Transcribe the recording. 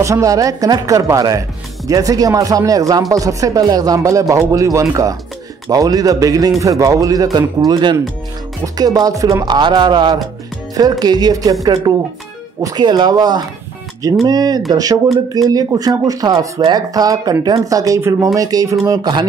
पसंद आ रहा है, कनेक्ट कर पा रहा है। जैसे कि हमारे सामने एग्जाम्पल, सबसे पहला एग्जाम्पल है बाहुबली 1 का, बाहुबली the beginning, फिर बाहुबली the conclusion, उसके बाद फिल्म RRR, फिर KGF chapter 2, उसके अलावा जिनमें दर्शकों के लिए कुछ ना कुछ था, स्वैग था, कंटेंट था कई फिल्मों में कहानी।